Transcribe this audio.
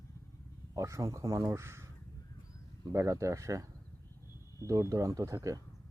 অসংখ্য মানুষ বেড়াতে আসে দূর দূরান্ত থেকে।